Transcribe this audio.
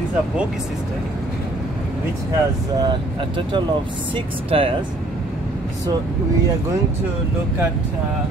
This is a bogie system which has a total of 6 tires. So we are going to look at